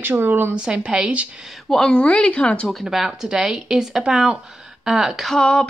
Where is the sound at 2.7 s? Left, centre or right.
Centre.